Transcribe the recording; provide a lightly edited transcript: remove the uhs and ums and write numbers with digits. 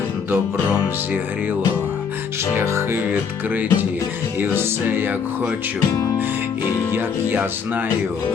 Добром зігріло, шляхи відкриті, і все як хочу, і як я знаю.